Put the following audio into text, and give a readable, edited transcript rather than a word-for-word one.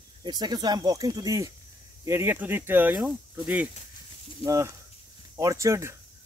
It's second, so I'm walking to the area, to the to the orchard.